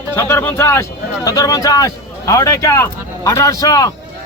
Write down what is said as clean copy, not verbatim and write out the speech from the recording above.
1750, 1750, 18 টাকা, 1800।